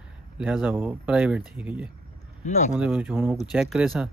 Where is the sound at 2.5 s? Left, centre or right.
Left.